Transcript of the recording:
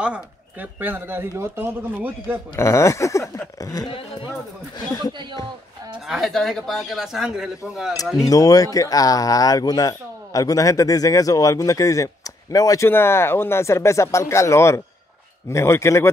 Qué pena le está diciendo, yo tomo porque me gusta y qué, pues. Ajá. Yo porque yo... Ay, esta vez que para que la sangre se le ponga ralita. No es que, ajá, alguna gente dicen eso, o algunas que dicen, me voy a echar una cerveza para el calor. Mejor que le